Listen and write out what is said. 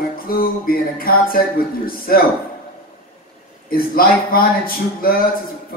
Include being in contact with yourself. It's like finding true love to